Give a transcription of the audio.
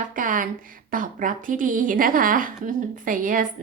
การตอบรับที่ดีนะคะ Say yes.